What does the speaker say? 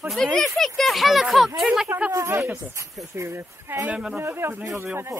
We're gonna take the helicopter in like a couple of days. Men hur länge har vi hållit på?